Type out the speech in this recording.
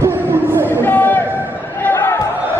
15 seconds left.